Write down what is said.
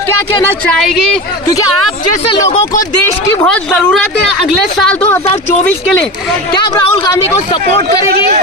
क्या कहना चाहेगी, क्योंकि आप जैसे लोगों को देश की बहुत जरूरत है अगले साल 2024 के लिए, क्या आप राहुल गांधी को सपोर्ट करेगी?